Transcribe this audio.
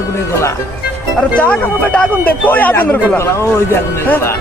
আগুনের গোলা। আরে চা খাবো বেটা, আগুন দে। কই আগুনের গোলা? ওই যে আগুনের গোলা।